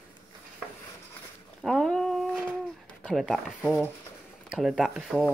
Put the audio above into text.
Ah, coloured that before. Coloured that before.